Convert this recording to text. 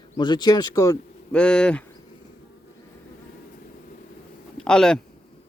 Może ciężko, ale.